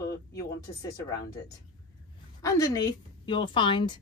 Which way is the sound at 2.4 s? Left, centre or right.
Centre.